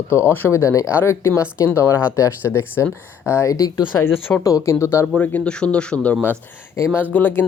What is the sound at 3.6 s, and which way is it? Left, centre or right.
Speech, left.